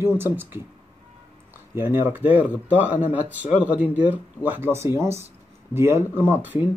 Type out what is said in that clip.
وانت متكي. يعني راك داير غدا أنا مع 9 غادي ندير واحد la séance ديال ال maths fin.